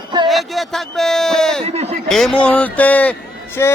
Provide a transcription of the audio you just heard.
এগিয়ে থাকবে। এই মুহূর্তে সে।